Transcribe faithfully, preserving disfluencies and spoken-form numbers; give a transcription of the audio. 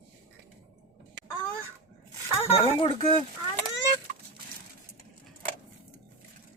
വെള്ളം കൊടുക്ക്. അമ്മ.